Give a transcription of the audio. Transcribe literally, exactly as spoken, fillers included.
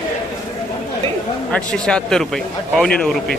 आठशे शहात्तर रुपये, पावणे नऊ रुपये.